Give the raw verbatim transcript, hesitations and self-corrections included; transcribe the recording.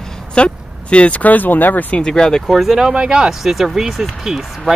So, see, these crows will never seem to grab the quarters, and oh my gosh, there's a Reese's Piece right.